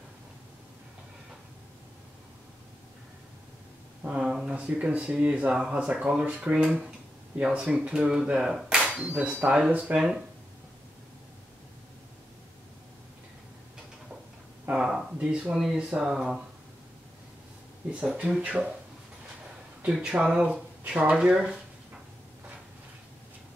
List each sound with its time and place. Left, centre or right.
4.0 s speech: centre
14.7 s speech: centre
17.9 s speech: centre
19.8 s speech: centre